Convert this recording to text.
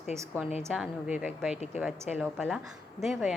తీసుకోండి. జాను వివేక్ బయటికి వచ్చే లోపల దేవయాని.